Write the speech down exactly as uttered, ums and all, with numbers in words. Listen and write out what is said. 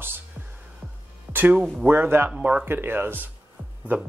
To where that market is, the